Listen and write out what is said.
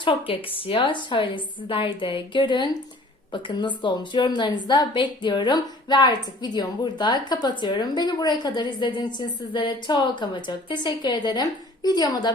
Çok yakışıyor. Şöyle sizler de görün. Bakın nasıl olmuş. Yorumlarınızı da bekliyorum. Ve artık videomu burada kapatıyorum. Beni buraya kadar izlediğiniz için sizlere çok ama çok teşekkür ederim. Videomu da